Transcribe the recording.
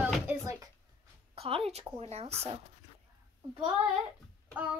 Is like cottagecore now, so. But,